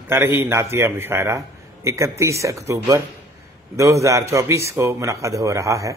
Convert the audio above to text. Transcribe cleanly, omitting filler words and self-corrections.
तरही नातिया मुशायरा 31 अक्टूबर 2024 को मुनक़्क़िद हो रहा है।